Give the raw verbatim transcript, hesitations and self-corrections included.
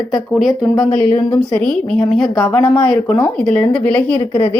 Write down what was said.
கூடிய துன்பங்களிலிருந்தும் சரி, மிக மிக கவனமா இருக்கணும். இதிலிருந்து விலகி இருக்கிறது.